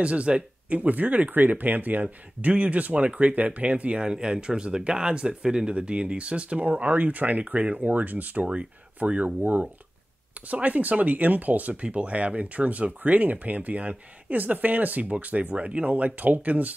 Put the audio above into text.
Is that if you're going to create a pantheon, do you just want to create that pantheon in terms of the gods that fit into the D&D system, or are you trying to create an origin story for your world? So I think some of the impulse that people have in terms of creating a pantheon is the fantasy books they've read, you know, like Tolkien's